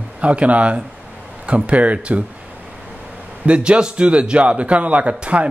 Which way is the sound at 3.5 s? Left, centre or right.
Right.